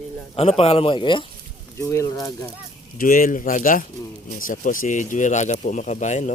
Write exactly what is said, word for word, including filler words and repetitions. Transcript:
Ano pangalan mo, kuya? Joel Raga. Joel Raga. Mm. Siya po si Joel Raga po, mga kabayan, no?